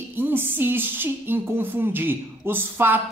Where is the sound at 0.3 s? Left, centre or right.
Right.